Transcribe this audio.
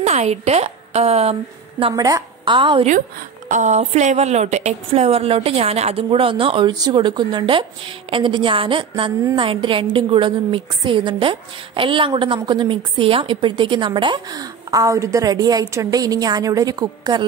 നന്നായിട്ട് നമ്മുടെ ആ ഒരു ഫ്ലേവറിലോട്ട്, എഗ് ഫ്ലേവറിലോട്ട് ഞാൻ അതും കൂടെ ഒന്ന് ഒഴിച്ചു കൊടുക്കുന്നുണ്ട്. എന്നിട്ട് ഞാൻ നന്നായിട്ട് രണ്ടും കൂടെ ഒന്ന് മിക്സ് ചെയ്യുന്നുണ്ട്. എല്ലാം കൂടെ നമുക്കൊന്ന് മിക്സ് ചെയ്യാം. ഇപ്പോഴത്തേക്ക് നമ്മുടെ ആ ഒരു ഇത് റെഡി ആയിട്ടുണ്ട്. ഇനി ഞാനിവിടെ ഒരു കുക്കറിൽ